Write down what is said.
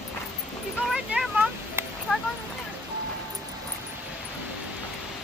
You go right there, Mom. Try going right there.